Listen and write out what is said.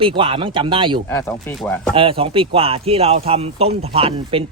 ปีกว่ามั้งจำได้อยู่ 2 ปีกว่า เออ2 ปีกว่าที่เราทำต้นพันธุ์เป็น